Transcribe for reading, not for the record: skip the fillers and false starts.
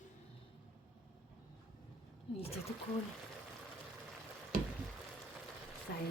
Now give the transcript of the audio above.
นี่จ้ะทุกคน ใส่